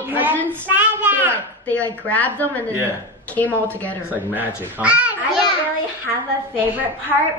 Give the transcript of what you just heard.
Presents, they grabbed them and then came all together. It's like magic, huh? I don't really have a favorite part.